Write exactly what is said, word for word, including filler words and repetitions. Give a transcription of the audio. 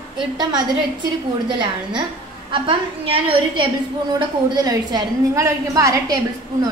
ഇട്ട മധുരം ഇച്ചിരി കൂടുതലാണെന്ന്. അപ്പം ഞാൻ ഒരു ടേബിൾ സ്പൂൺ കൂടെ കൂടുതൽ ഒഴിച്ചായിരുന്നു. നിങ്ങൾ ഒഴിക്കുമ്പോൾ അര ടേബിൾ സ്പൂൺ.